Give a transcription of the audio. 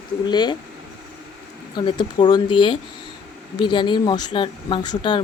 তুলে ওখানে তো ফোড়ন দিয়ে বিরিয়ানির মশলার মাংসটার।